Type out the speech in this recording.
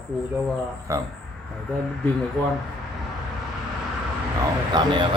คู่แต่ว่า ครับ ให้ได้ดึงไว้ก่อน เอาตามนี้.